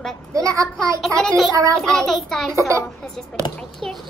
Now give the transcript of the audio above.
But do not apply tattoos around eyes. It's gonna take time, so let's just put it right here.